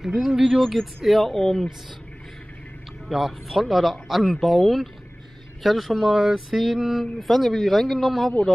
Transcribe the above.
In diesem Video geht es eher ums Frontlader anbauen. Ich hatte schon mal Szenen, ich weiß nicht, ob ich die reingenommen habe oder